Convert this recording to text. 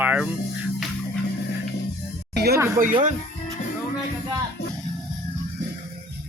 Farm. Yan, iba yan.